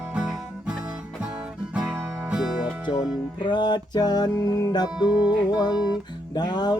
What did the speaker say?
จวบจนพระจันทร์ดับดวง ดาว